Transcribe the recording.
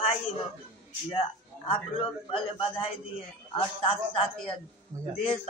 बधाई हो, आप लोग पहले बधाई दिए और साथ साथ ये देश।